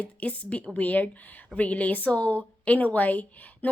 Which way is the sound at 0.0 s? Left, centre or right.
Left.